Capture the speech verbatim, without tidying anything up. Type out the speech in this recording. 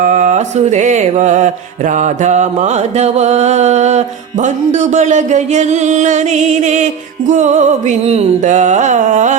ವಾಸುದೇವ ರಾಧಾ ಮಾಧವ, ಬಂಧು ಬಳಗ ಎಲ್ಲ ನೀನೇ ಗೋವಿಂದ.